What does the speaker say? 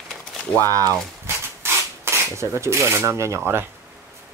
Wow. Sẽ có chữ GN5 nho nhỏ đây.